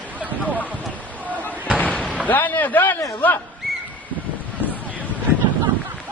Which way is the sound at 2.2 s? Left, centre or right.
Left.